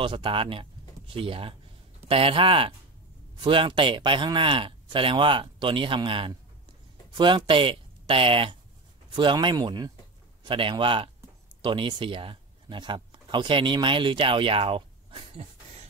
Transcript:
สตาร์ทเนี่ยเสีย แต่ถ้า เฟืองเตะไปข้างหน้า แสดงว่าตัวนี้ทำงาน เฟืองเตะแต่ เฟืองไม่หมุน แสดงว่า ตัวนี้เสียนะครับ เอาแค่นี้ไหมหรือจะเอายาว